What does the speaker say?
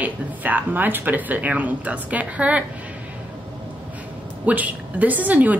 That much, but if the animal does get hurt, which this is a new